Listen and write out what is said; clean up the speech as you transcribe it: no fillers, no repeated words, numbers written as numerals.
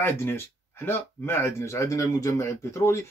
عندناش، حنا ما عندناش، عندنا المجمع البترولي.